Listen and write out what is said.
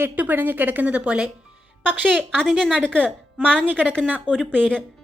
കെട്ടുപിണഞ്ഞു കിടക്കുന്നത് പോലെ. പക്ഷേ അതിന്റെ നടുക്ക് മറഞ്ഞു കിടക്കുന്ന ഒരു പേര്.